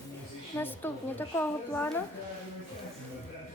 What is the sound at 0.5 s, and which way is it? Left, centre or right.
A woman's voice, centre.